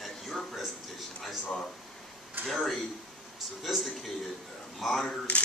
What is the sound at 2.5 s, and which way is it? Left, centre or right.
Speech, centre.